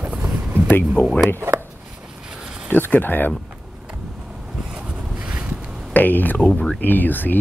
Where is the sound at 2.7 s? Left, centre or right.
Left.